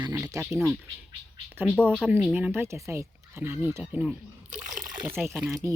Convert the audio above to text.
นั่นแหละจ้าพี่น้อง คันบ่อคำนี้แม่ลำไพจะใส่ขนาดนี้จ้าพี่น้อง จะใส่ขนาดนี้